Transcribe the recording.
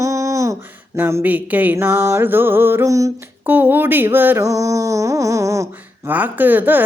நம்பிக்கை நாள்தோறும் கூடி வரும். வாக்கு.